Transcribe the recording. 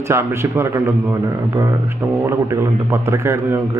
Championship നടക്കണ്ടെന്ന് തോന്നുന്നു. അപ്പോൾ ഇഷ്ടംപോലെ കുട്ടികളുണ്ട്. 10:30-ക്കായിരുന്നു ഞങ്ങൾക്ക്.